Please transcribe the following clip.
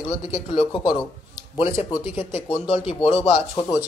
এগুলোর দিকে একটু লক্ষ্য করো। বলেছে প্রতি ক্ষেত্রে কোন দলটি বড় বা ছোট।